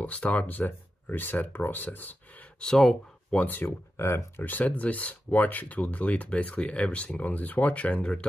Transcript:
Start the reset process. So once you reset this watch, it will delete basically everything on this watch and return.